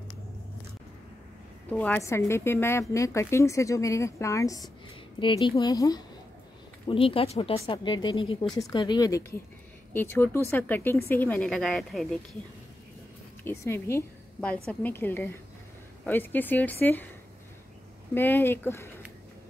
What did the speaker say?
तो आज संडे पे मैं अपने कटिंग से जो मेरे प्लांट्स रेडी हुए हैं उन्हीं का छोटा सा अपडेट देने की कोशिश कर रही हूँ। देखिए ये छोटू सा कटिंग से ही मैंने लगाया था। ये देखिए इसमें भी बाल सब में खिल रहे हैं। और इसके सीड से मैं एक